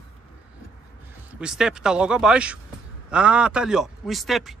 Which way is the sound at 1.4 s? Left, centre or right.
Centre.